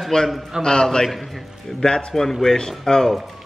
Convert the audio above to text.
One, like, that's one wish. Oh.